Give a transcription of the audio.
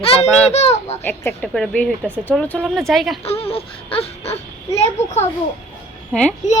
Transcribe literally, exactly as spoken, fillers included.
বাবা, একটা একটা করে বের হইতাছে। চলো চলো, আমরা জায়গা। লেবু খাবো। হ্যাঁ।